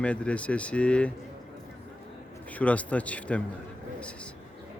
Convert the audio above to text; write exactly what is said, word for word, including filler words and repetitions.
Medresesi. Şurası da Çifte Minare Medresesi.